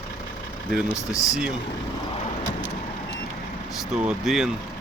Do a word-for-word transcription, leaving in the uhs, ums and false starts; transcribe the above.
дев'яносто сім, сто один.